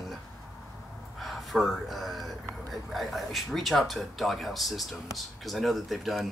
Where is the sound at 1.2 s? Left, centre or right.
Centre.